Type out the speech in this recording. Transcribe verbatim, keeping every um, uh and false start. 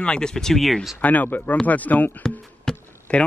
Like this for two years. I know, but run flats don't, they don't.